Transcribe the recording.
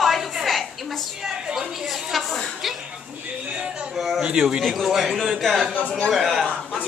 I look fat. It must only okay. Video, video. Mula dekat.